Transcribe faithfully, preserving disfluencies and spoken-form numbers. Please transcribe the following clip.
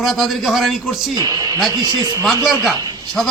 আমরা তাদেরকে হয়রানি করছি নাকি সেই স্মাগলাররা? সাধারণ।